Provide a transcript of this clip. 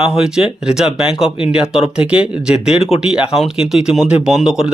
হয়েছে reserve bank of ইন্ডিয়ার তরফ থেকে যে 1.5 কোটি অ্যাকাউন্ট কিন্তু ইতিমধ্যে বন্ধ করে।